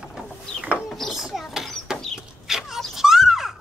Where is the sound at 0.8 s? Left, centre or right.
Centre.